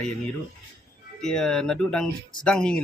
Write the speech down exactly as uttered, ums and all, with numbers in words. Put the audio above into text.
Yang iru dia nadu dang sedang hing.